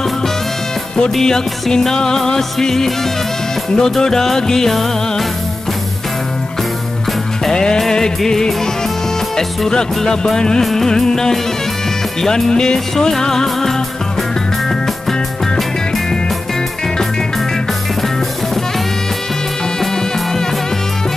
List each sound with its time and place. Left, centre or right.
1.1 s music: centre
7.4 s music: centre
10.6 s music: centre